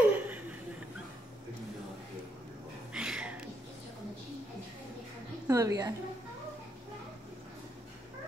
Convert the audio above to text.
Olivia.